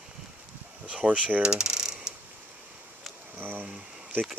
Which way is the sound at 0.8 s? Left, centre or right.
Right.